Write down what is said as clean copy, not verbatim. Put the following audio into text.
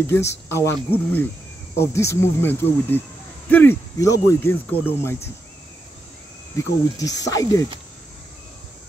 Against our goodwill of this movement wey we dey. Three, you don go against God Almighty. Because we decided.